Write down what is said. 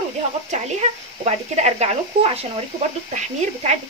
ودي هغطي عليها، وبعد كده ارجع لكم عشان اوريكم برده التحمير بتاع.